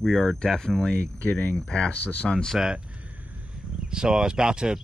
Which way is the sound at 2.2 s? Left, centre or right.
Centre.